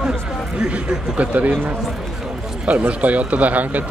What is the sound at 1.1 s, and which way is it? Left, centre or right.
Speech, right.